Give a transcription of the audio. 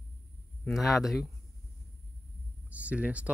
Nada, viu? Silêncio.